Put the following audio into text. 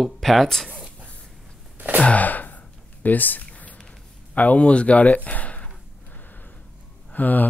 Pad. This, I almost got it.